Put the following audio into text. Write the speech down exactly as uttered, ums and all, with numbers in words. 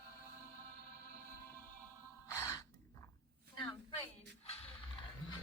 น้ำฟรี